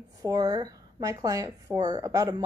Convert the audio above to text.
For my client for about a month.